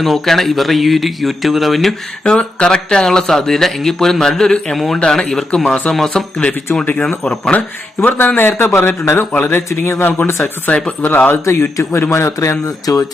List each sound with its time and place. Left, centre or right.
0.0 s speech: centre
2.2 s speech: centre
7.9 s speech: left
11.8 s speech: left